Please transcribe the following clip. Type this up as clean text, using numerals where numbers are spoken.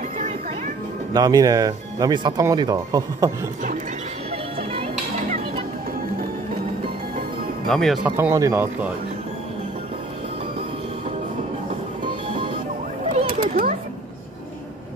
나미네. 나미 사탕머리다. 나미의 사탕머리 나왔다.